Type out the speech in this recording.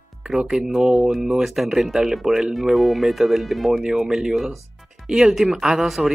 Creo que no es tan rentable por el nuevo meta del demonio Meliodas. Y el Team Hadas.